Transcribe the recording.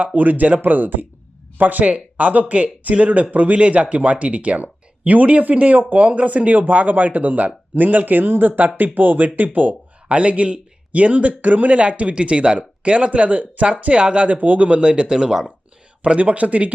ഒരു ജനപ്രതിനിധി. പക്ഷേ അതൊക്കെ ചിലരുടെ പ്രിവിലേജാക്കി മാറ്റിയിരിക്കുകയാണ്. UDFിന്റെയോ കോൺഗ്രസിൻ്റെയോ ഭാഗമായിട്ട് നിന്നാൽ നിങ്ങൾക്ക് എന്ത് തട്ടിപ്പോ വെട്ടിപ്പോ അല്ലെങ്കിൽ എന്ത് ക്രിമിനൽ ആക്ടിവിറ്റി ചെയ്താലും കേരളത്തിൽ അത് ചർച്ചയാകാതെ പോകുമെന്നതിന്റെ തെളിവാണ്. പ്രതിപക്ഷത്തിരിക്കും.